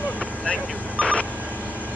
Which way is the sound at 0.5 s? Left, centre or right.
Left.